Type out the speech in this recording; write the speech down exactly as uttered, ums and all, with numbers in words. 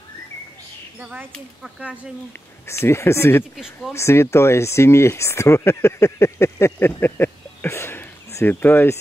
Давайте, пока, Женя. Свя- свят- Пешком. Святое семейство. Святое.